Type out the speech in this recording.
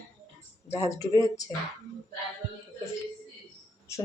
জাহাজ ডুবে যাচ্ছে।